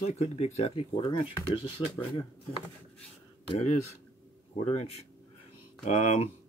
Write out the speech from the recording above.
I could be exactly quarter inch. Here's the slip right here. Yeah. There it is, quarter inch.